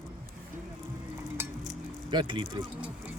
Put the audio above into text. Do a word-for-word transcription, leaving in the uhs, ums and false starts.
п'ять літрів.